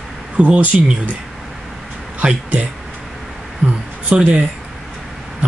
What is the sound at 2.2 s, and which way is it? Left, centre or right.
Speech, right.